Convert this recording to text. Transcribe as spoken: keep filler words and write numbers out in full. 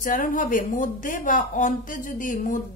উচ্চারণ হবে মধ্যে বা অন্তে যদি।